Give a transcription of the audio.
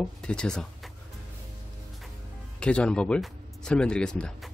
대체해서 개조하는 법을 설명드리겠습니다.